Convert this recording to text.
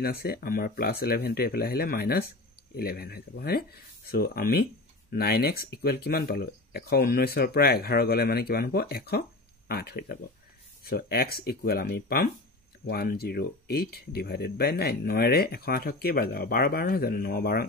আছে আমাৰ প্লাছ 11টো এইফালে আহিলে মাইনাছ 11 হৈ যাব, হয়নে? চ' আমি 9x equal কিমান পালোঁ? 119ৰ পৰা 11 গ'লে মানে কিমান হ'ব? 108 হৈ যাব। চ' এক্স ইকুৱেল আমি পাম 108 divided by 9। 9ৰে 108ক কেইবাৰ যাব? 12 বাৰ নহয় জানো? 9 বাৰ।